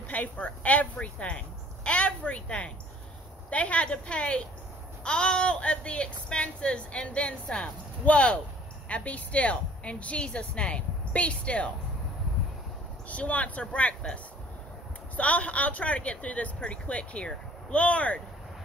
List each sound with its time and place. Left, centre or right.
0.1 s speech: left
13.1 s speech: left